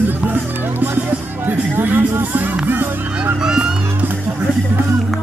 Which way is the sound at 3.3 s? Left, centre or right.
Centre.